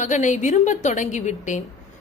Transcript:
மகனை விரும்பத் தொடங்கிவிட்டேன்.